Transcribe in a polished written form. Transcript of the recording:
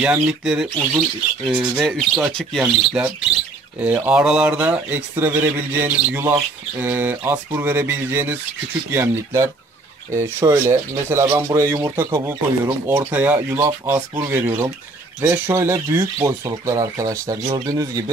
Yemlikleri uzun ve üstü açık yemlikler. Aralarda ekstra verebileceğiniz yulaf, aspur verebileceğiniz küçük yemlikler. Şöyle mesela ben buraya yumurta kabuğu koyuyorum. Ortaya yulaf, aspur veriyorum. Ve şöyle büyük boy soluklar arkadaşlar. Gördüğünüz gibi.